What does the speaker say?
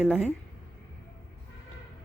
आहे.